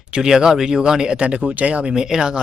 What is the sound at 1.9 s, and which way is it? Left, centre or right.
Speech, centre.